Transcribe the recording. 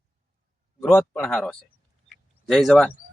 Growth પણ સારો છે. જય જવાન.